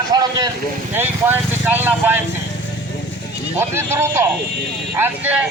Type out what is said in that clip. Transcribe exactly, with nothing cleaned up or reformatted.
সড়কের এই পয়েন্টটি, কালনা পয়েন্টটি অতি দ্রুত আজকে।